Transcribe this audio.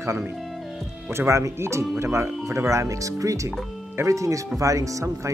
Economy. Whatever I'm eating, whatever I'm excreting, everything is providing some kind